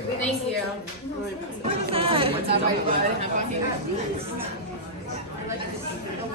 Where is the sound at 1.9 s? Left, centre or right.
Centre.